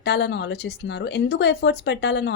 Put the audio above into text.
పెట్టాలని ఆలోచిస్తున్నారు. ఎందుకు ఎఫర్ట్స్ పెట్టాలని?